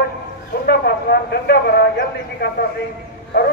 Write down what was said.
Munna Paswan, Ganga Bara, L Nishikanta Singh, Arun.